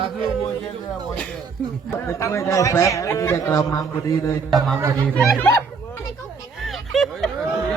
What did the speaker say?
จะช่วยได้แฟบนี่ได้กระมังพอดีเลยกระมังพอดีเลย